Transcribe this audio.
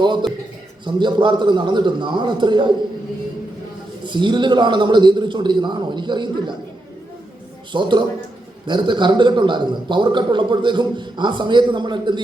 സന്ധ്യാപ്രാർത്ഥന നടന്നിട്ട് നാളെത്രയായി? സീരിയലുകളാണ് നമ്മളെ നിയന്ത്രിച്ചുകൊണ്ടിരിക്കുന്നത്. ആണോ? എനിക്കറിയത്തില്ല. സ്തോത്രം. നേരത്തെ കറണ്ട് കട്ടുണ്ടായിരുന്നു. പവർ കട്ടുള്ളപ്പോഴത്തേക്കും ആ സമയത്ത് നമ്മൾ എന്ത്?